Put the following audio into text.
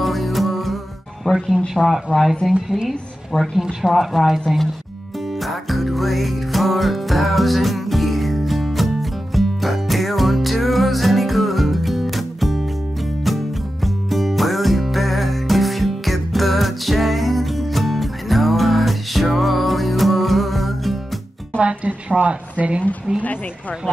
Working trot rising, please. Working trot rising. I could wait for 1,000 years, but it won't do us any good. Will you bet if you get the chance? I know I surely would. Selected trot sitting, please. I think partly.